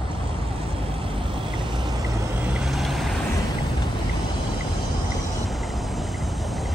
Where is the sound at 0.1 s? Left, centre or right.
Centre.